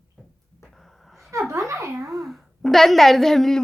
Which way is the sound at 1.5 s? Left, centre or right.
Right.